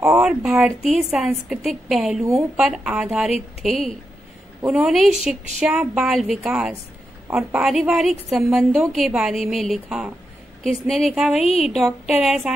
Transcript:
और भारतीय सांस्कृतिक पहलुओं पर आधारित थे। उन्होंने शिक्षा, बाल विकास और पारिवारिक संबंधों के बारे में लिखा। किसने लिखा भाई? Doctor S.